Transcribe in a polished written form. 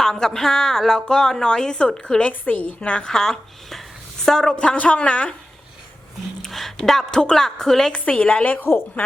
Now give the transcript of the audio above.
3 กับ 5 แล้วก็น้อยที่สุดคือเลข 4 นะคะ สรุปทั้งช่องนะ ดับทุกหลักคือเลข 4 และเลข 6 นะ